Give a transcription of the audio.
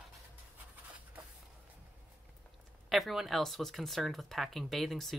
Everyone else was concerned with packing bathing suits.